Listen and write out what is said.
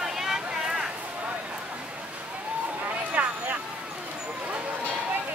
อย่างเลยอ่ะ